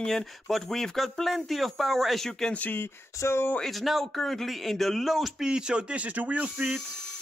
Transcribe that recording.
But we've got plenty of power, as you can see. So it's now currently in the low speed, so this is the wheel speed.